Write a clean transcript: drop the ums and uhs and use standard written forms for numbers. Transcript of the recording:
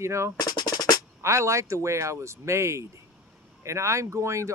You know, I like the way I was made, and I'm going to